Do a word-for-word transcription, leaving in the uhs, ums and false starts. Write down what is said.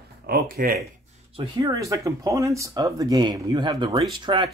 Okay, so here is the components of the game. You have the racetrack.